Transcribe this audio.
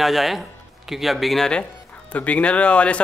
ना जाए, क्योंकि आप बिगनर है। तो बिगनर वाले सब।